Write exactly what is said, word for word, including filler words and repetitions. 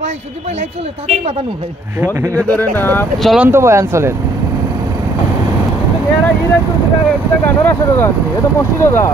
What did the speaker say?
ভাই সজীব ভাই লাইভ চলে, তাড়াতাড়ি মাতানো ভাই। ফোন দিলে ধরে না। চলন্ত বয়ান চলে। এরা এরা তো এটা গানের আসরে যাচ্ছে, এটা মসজিদে যা।